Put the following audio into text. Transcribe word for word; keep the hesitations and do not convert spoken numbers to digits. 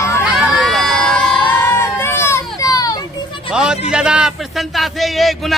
बहुत ही ज्यादा प्रसन्नता से ये गुना।